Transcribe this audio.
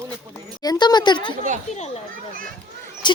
ಎಂತ ಮಾತಾಡ್ತಿ?